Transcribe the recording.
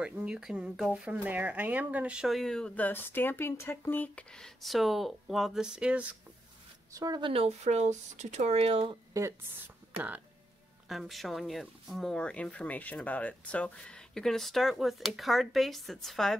And you can go from there. I am going to show you the stamping technique. So while this is sort of a no frills tutorial, it's not. I'm showing you more information about it. So you're going to start with a card base that's 5.